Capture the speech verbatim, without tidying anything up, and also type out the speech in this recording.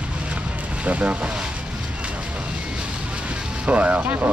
要不要讲？好啊，好。